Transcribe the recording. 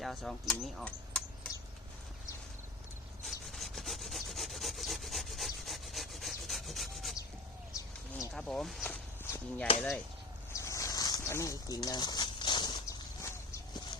จะเอาสองกิ่งนี้ออก นี่ครับผม กิ่งใหญ่เลย อันนี้อีกกิ่งหนึ่ง